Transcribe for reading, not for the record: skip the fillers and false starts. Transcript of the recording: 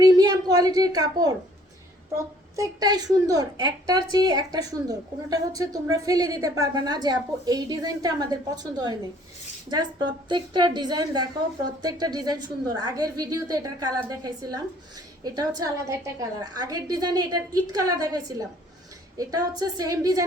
Premium কোয়ালিটির কাপড়, প্রত্যেকটাই সুন্দর, একটার চেয়ে একটা সুন্দর। কোনোটা হচ্ছে তোমরা ফেলে দিতে পারবে না যে আপু এই ডিজাইনটা আমাদের পছন্দ হয়নি। জাস্ট প্রত্যেকটা ডিজাইন দেখো, প্রত্যেকটা ডিজাইন সুন্দর। আগের ভিডিওতে এটার কালার দেখাইছিলাম, এটা হচ্ছে আলাদা একটা কালার। আগের ডিজাইনে এটার ইট কালার দেখাইছিলাম, এটা হচ্ছে সেম ডিজাইন।